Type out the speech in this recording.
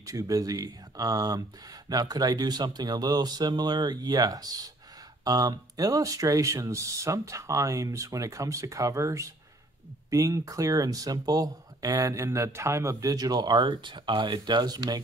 Too busy. Now, could I do something a little similar? Yes. Illustrations, sometimes when it comes to covers, being clear and simple, and in the time of digital art, it does make